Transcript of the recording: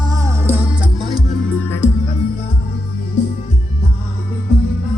เราจะไม่มันแต่งกันกลางปี หากเป็นไปตา